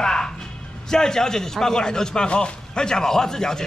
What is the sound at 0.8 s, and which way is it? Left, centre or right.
A man's voice, centre.